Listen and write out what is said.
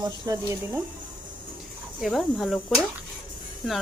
মশলা দিয়ে দিলাম। এবার ভালো করে।